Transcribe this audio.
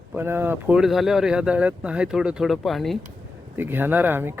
पण फोड झाल्यावर ह्या दळ्यात नाही थोडं थोडं पाणी ते घेणार आहे आम्ही.